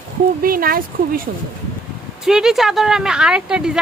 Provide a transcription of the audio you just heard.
খুবই নাইস, খুবই সুন্দর। 3D চাদরের আমি আরেকটা ডিজাইন।